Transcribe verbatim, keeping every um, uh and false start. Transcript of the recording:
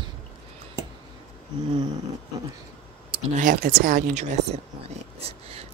Mm. And I have Italian dressing on it.